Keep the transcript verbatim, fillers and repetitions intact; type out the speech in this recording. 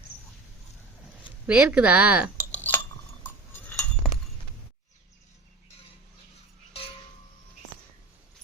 வேர்க்குதா?